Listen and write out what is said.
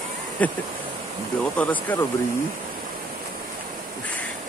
Bylo to dneska dobrý. Už.